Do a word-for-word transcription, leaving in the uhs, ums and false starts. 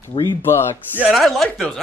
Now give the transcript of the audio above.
Three bucks. Yeah, and I like those.